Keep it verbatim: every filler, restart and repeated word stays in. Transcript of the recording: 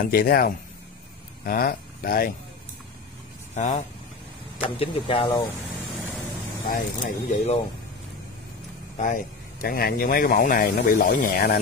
Anh chị thấy không? Đó, đây. Đó, một trăm chín mươi k luôn. Đây, cái này cũng vậy luôn. Đây, chẳng hạn như mấy cái mẫu này nó bị lỗi nhẹ nè.